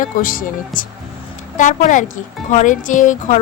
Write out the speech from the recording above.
কষিয়ে নিচ্ছি। তারপর আর কি ঘরের যে ওই ঘর।